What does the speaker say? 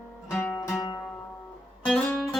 (no speech)